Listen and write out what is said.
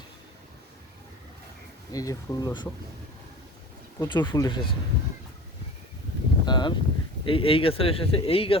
এই যে ফুল দর্শক, প্রচুর ফুল এসেছে। আর এই গাছের এসেছে, এই গাছ।